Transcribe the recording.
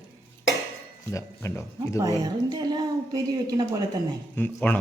ഇതാ കണ്ടോ, ഇതുപോലെ. പയറിന്റെ ഇല ഉപ്പേരി വെക്കുന്ന പോലെ തന്നെ. ആണോ?